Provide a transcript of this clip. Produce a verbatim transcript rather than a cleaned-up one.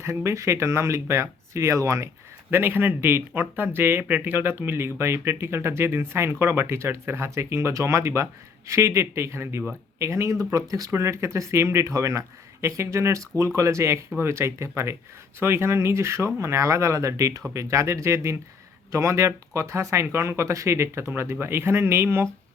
থাকবে সেটার নাম লিখবা সিরিয়াল ওয়ানে। দেন এখানে ডেট, অর্থাৎ যে প্র্যাকটিক্যালটা তুমি লিখবা, এই প্র্যাকটিক্যালটা যেদিন সাইন করাবা টিচার্সের হাতে কিংবা জমা দিবা, সেই ডেটটা এখানে দিবা। এখানে কিন্তু প্রত্যেক স্টুডেন্টের ক্ষেত্রে সেম ডেট হবে না, এক একজনের স্কুল কলেজে এক একভাবে চাইতে পারে। সো এখানে নিজস্ব মানে আলাদা আলাদা ডেট হবে, যাদের যে দিন জমা দেওয়ার কথা, সাইন করানোর কথা, সেই ডেটটা তোমরা দিবা। এখানে নেম অফ।